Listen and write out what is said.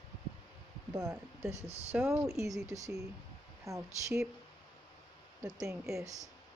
But this is so easy to see how cheap the thing is.